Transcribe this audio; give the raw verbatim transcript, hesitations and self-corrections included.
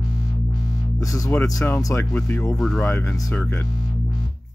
This is what it sounds like with the overdrive in circuit.